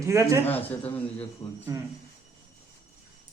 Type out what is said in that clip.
ঠিক আছে? হ্যাঁ, সেটা আমি নিজে খুলছি। হুম।